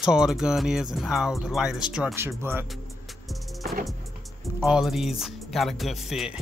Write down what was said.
tall the gun is and how the light is structured, but all of these got a good fit.